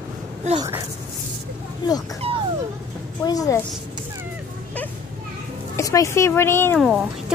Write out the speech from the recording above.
Look. Look. What is this? It's my favorite animal.